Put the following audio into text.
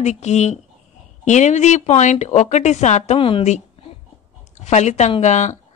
8.1% ఉంది. ఫలితంగా.